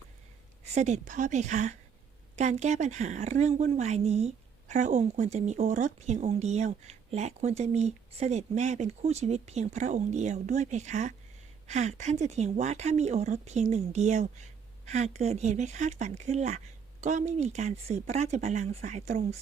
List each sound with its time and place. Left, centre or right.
0.6 s speech: right